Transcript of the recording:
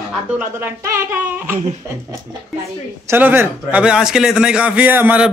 और दूल्हा दुल्हन टाटा। चलो फिर अभी आज के लिए इतना ही काफी है हमारा।